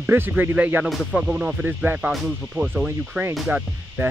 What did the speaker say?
Bishop Grady letting y'all know what the fuck going on for this Black Files News Report. So in Ukraine, you got the